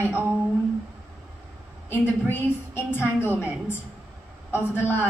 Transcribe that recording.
Own, in the brief entanglement of the life.